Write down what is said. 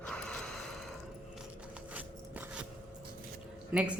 Next.